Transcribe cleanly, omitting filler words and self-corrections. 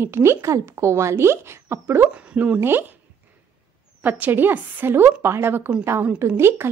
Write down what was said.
వీటిని కలుపుకోవాలి. అప్పుడు నూనె పచ్చడి అస్సలు పాడవకుండా ఉంటుంది.